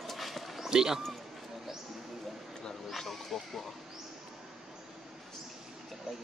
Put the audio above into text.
ដេកអស់ ឡើងចង់ខ្ពស់ខ្ពស់អស់។